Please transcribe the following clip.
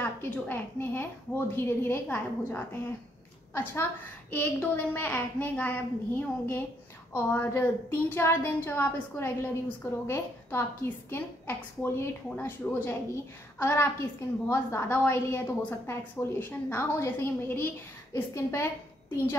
आपके जो एक्ने हैं वो धीरे धीरे गायब हो जाते हैं। अच्छा, 1-2 दिन में एक्ने गायब नहीं होंगे और 3-4 दिन जब आप इसको रेगुलर यूज़ करोगे तो आपकी स्किन एक्सफोलिएट होना शुरू हो जाएगी। अगर आपकी स्किन बहुत ज़्यादा ऑयली है तो हो सकता है एक्सफोलिएशन ना हो, जैसे कि मेरी स्किन पे 3-4